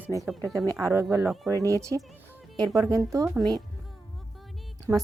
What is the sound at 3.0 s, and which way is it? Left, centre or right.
Speech, right.